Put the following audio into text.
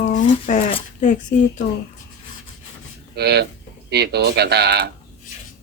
28เลข4ตัว เออที่โตกระทา